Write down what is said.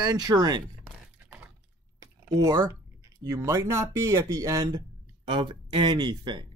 Adventuring. Or you might not be at the end of anything.